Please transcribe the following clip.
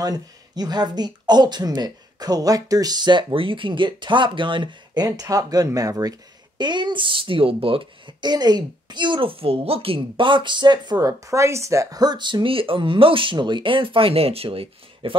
You have the ultimate collector's set where you can get Top Gun and Top Gun Maverick in Steelbook in a beautiful looking box set for a price that hurts me emotionally and financially. If